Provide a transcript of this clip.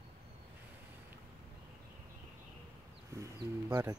Bada.